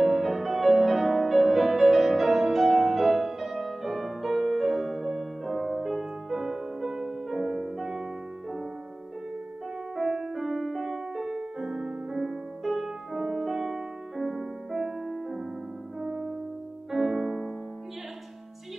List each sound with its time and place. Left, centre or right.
0.0 s music: centre
7.7 s music: centre
9.9 s music: centre
16.0 s music: centre